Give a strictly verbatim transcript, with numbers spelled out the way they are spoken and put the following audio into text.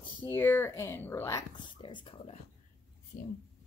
Here and relax. There's Coda. See him?